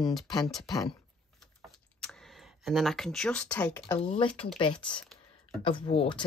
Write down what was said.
And pen to pen. And then I can just take a little bit of water.